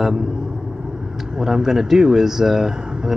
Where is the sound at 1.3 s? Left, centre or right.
Centre.